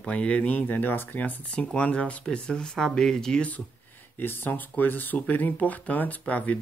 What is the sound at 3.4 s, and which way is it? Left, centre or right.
Speech, left.